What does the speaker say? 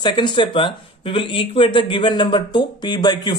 Second step, we will equate the given number to P by Q.